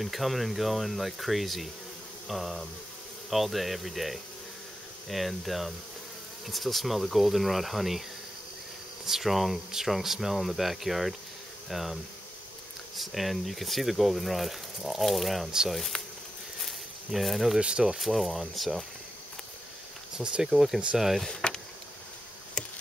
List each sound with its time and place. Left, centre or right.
0.0 s speech: centre
9.0 s speech: centre
15.9 s insect: left
16.5 s a sound: centre
17.6 s speech: right
17.9 s speech: centre
20.4 s speech: centre
21.3 s insect: centre